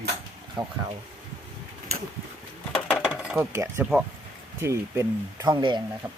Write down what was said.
ขาวๆ ก็แกะเฉพาะที่เป็นทองแดงนะครับ